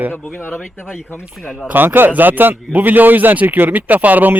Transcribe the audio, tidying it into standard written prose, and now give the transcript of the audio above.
Bugün arabayı ilk defa yıkamışsın galiba. Kanka zaten bu vlogu o yüzden çekiyorum. İlk defa arabamı